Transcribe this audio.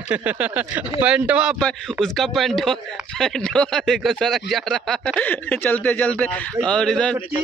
पैंटवा उसका पैंटवा देखो सरक जा रहा है चलते चलते। और इधर।